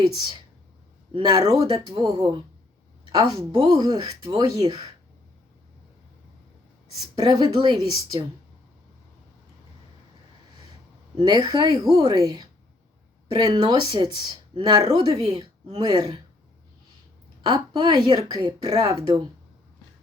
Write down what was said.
Народа Твого, а вбогих Твоїх справедливістю. Нехай гори приносять народові мир, а пагірки правду.